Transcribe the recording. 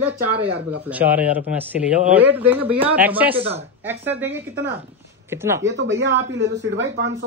4000 रुपए का फ्लैट। 4000 रुपए में 80 ले जाओ। और रेट देंगे भैया धमाकेदार। एक्सेस देंगे कितना? कितना? ये तो भैया आप ही ले लो सीट भाई, 500।